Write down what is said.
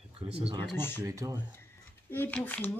Coller ça sur la tronche, tu vas être heureux. Et pour finir,